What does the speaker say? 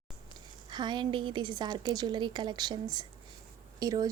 Hi అండి, this is RK Jewellery Collections. ఈరోజు.